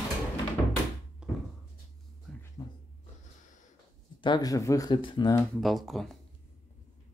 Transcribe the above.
Также выход на балкон.